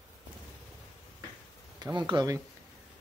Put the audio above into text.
Come on, Chloe.